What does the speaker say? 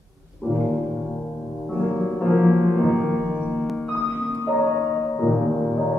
(no speech)